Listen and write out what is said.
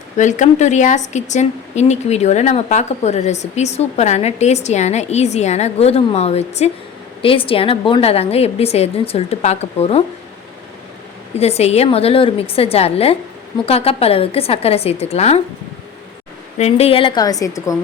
Welcome to Riyas kitchen. இன்றைக்கி வீடியோவில் நம்ம பார்க்க போகிற ரெசிபி சூப்பரான டேஸ்டியான ஈஸியான கோதுமை மாவு வச்சு டேஸ்டியான போண்டா தாங்க எப்படி செய்யறதுன்னு சொல்லிட்டு பார்க்க போகிறோம். இதை செய்ய முதல்ல ஒரு மிக்சர் ஜாரில் 3/4 கப் அளவுக்கு சர்க்கரை சேர்த்துக்கலாம். 2 ஏலக்காவை சேர்த்துக்கோங்க.